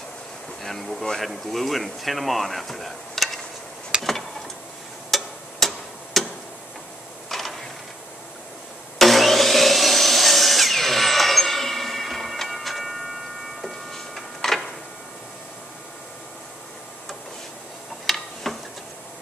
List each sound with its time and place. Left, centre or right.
0.7 s speech: centre
3.9 s a sound: centre
5.1 s a sound: centre
7.2 s mechanisms: centre
8.9 s wood: centre
13.6 s tick-tock: centre
18.0 s tick-tock: centre